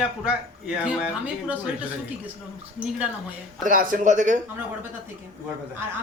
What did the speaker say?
পুরা ঘামে পুরো শরীরটা শুকিয়ে গেছিল, নিগড়ানো হয়ে। থেকে আসছেন কোথা থেকে? আমরা গড়বেতা থেকে। গড়বেতা। আর।